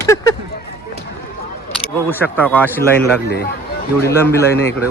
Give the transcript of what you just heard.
बघू शकता का, अशी लाईन लागली, एवढी लंबी लाईन आहे इकडे.